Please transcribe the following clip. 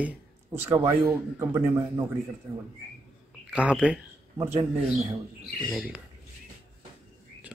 उसका भाई वो कंपनी में नौकरी करते हैं। कहाँ पे? मर्चेंट नेवी में है वो। नेवी।